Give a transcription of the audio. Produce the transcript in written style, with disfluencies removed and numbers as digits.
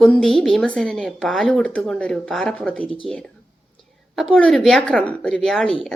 കുന്തി ഭീമസേനനെ പാല് കൊടുത്തുകൊണ്ടൊരു പാറപ്പുറത്തിരിക്കുകയായിരുന്നു. അപ്പോൾ ഒരു വ്യാക്രം, ഒരു വ്യാളി,